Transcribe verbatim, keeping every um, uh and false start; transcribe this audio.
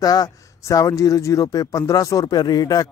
है। Seven zero zero पे पंद्रह सौ रुपया रेट है।